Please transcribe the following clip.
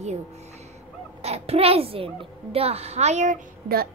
You. At present, the higher the